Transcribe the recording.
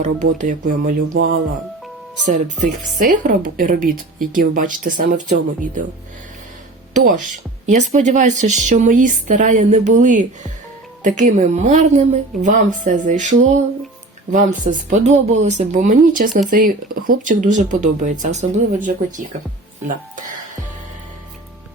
Робота, яку я малювала серед цих всіх робіт, які ви бачите саме в цьому відео. Тож, я сподіваюся, що мої старання не були такими марними, вам все зайшло, вам все сподобалося, бо мені, чесно, цей хлопчик дуже подобається, особливо Джакотіка. Да.